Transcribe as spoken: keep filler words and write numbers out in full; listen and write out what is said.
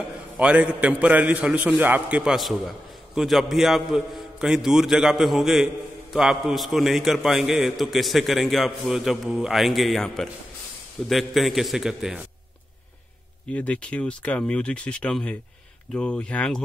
और एक temporary solution जो आपके पास होगा, तो जब भी आप कहीं दूर जगह पे होंगे तो आप उसको नहीं कर पाएंगे, तो कैसे करेंगे आप जब आएंगे यहाँ पर, तो देखते हैं कैसे करते हैं। ये देखिए उसका म्यूजिक सिस्टम है जो हैंग।